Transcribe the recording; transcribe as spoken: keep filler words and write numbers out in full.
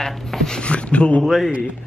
No way.